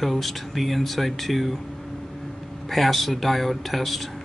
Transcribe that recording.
Toast, the Inside 2 passed the diode test.